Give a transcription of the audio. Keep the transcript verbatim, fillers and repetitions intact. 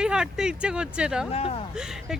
হাঁটতে ইচ্ছে করছে না।